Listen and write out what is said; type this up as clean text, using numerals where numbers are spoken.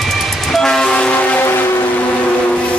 (no speech)